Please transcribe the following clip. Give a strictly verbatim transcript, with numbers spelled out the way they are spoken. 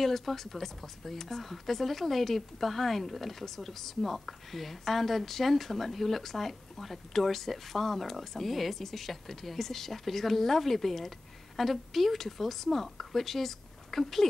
As possible. As possible, yes. Oh, there's a little lady behind with a little sort of smock. Yes. And a gentleman who looks like, what, a Dorset farmer or something. He is. He's a shepherd, yes. He's a shepherd. He's got a lovely beard and a beautiful smock, which is completely